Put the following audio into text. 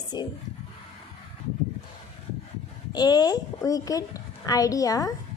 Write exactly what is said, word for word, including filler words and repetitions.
A Wicked Idea.